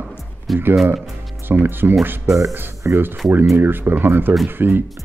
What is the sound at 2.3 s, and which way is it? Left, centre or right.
Speech, right.